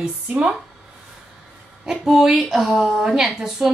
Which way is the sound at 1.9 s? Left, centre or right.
Centre.